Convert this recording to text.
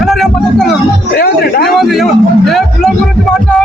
రేవంత్ రెడ్డి ఏ కులం గురించి మాట్లాడు.